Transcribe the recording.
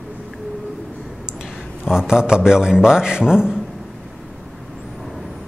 Ó, tá a tabela aí embaixo, né?